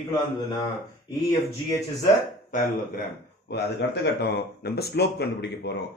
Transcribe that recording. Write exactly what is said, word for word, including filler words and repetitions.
ஈக்குவலா இருந்ததுன்னா E F G H is a parallelogram. அதுக்கு அடுத்த கட்டம் நம்ம ஸ்லோப் கண்டுபிடிக்க போறோம்.